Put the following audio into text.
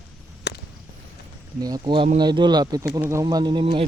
Ni ako mga idol, hapit na ko nakahuman ini mga.